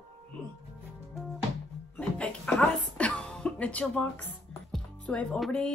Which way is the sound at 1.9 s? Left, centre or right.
Centre.